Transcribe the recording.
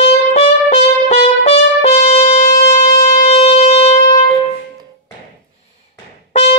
(no speech)